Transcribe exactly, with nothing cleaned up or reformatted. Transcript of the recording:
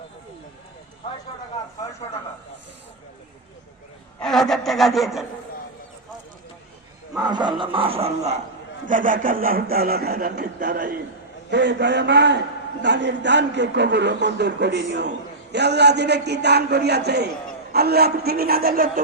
এক হাজার টাকা দিয়েছেন। মাশাআল্লাহ, মাশাআল্লাহ, জাযাকাল্লাহু তাআলা খায়রান ফিদ দারাইন। হে দয়াময়, দানের দানকে কবুল ও মঞ্জুর করে নিও। হে আল্লাহ, যে ব্যক্তি দান করিয়াছে, আল্লাহ পৃথিবী না দেখলে।